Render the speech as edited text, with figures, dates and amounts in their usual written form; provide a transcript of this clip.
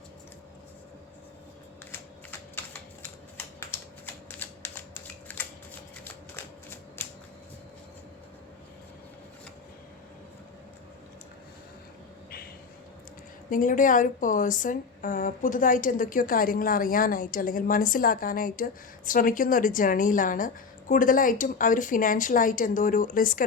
നിങ്ങളുടെ ആ ഒരു പേഴ്സൺ പുതുതായിട്ട് എന്തൊക്കെയോ കാര്യങ്ങൾ അറിയാനായിട്ട് അല്ലെങ്കിൽ മനസ്സിലാക്കാനായിട്ട് ശ്രമിക്കുന്ന ഒരു ജേണിയിലാണ്. കൂടുതലായിട്ടും അവർ ഫിനാൻഷ്യലായിട്ട് എന്തോ ഒരു റിസ്ക്.